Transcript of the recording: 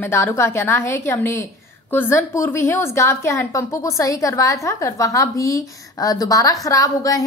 जिम्मेदारों का कहना है कि हमने कुछ दिन पूर्व ही उस गांव के हैंडपंपों को सही करवाया था, अगर वहां भी दोबारा खराब हो गए हैं।